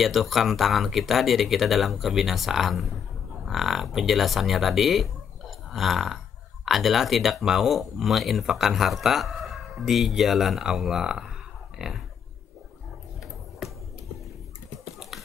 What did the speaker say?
Menjatuhkan tangan kita, diri kita dalam kebinasaan. Nah, penjelasannya tadi adalah tidak mau menginfakkan harta di jalan Allah, ya.